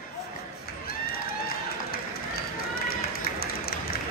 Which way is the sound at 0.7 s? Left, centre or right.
Left.